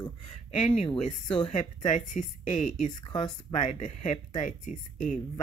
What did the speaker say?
Anyway, so hepatitis A is caused by the hepatitis A.